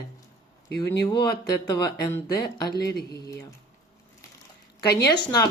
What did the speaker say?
И у него от этого НД аллергия. Конечно,